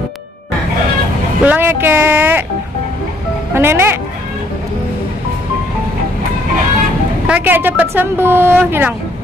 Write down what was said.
Pulang ya, Kek. Nenek. Kakek cepat sembuh, bilang.